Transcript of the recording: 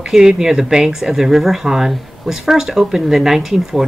Located near the banks of the River Han, was first opened in the 1940s.